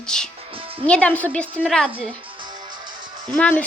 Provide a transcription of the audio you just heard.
Nie dam sobie z tym rady. Mamy.